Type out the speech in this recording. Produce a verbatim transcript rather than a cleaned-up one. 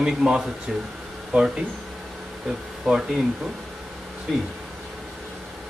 মাস হচ্ছে forty forty into three.